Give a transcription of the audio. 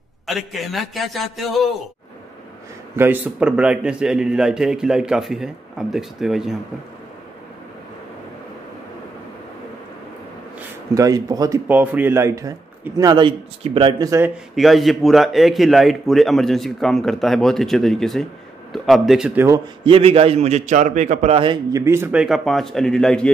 अरे कहना क्या चाहते हो? Guys super brightness LED light है, एक ही लाइट काफ़ी है, आप देख सकते हो गाइस यहाँ पर। गाइस बहुत ही पावरफुल ये लाइट है, इतना ज़्यादा इसकी ब्राइटनेस है कि गाइस ये पूरा एक ही लाइट पूरे इमरजेंसी का काम करता है बहुत ही अच्छे तरीके से। तो आप देख सकते हो ये भी गाइस मुझे 4 रुपये का पड़ा है, ये 20 रुपये का 5 LED light ये।